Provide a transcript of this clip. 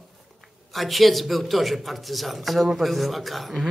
Отец был тоже партизан, был в АК.